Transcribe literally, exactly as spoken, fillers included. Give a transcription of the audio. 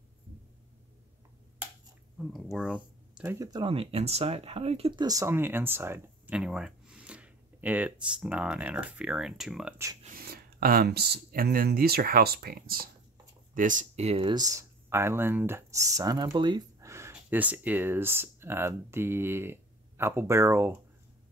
What in the world? Did I get that on the inside? How did I get this on the inside? Anyway, it's not interfering too much. Um, and then these are house paints. This is Island Sun, I believe. This is uh, the Apple Barrel.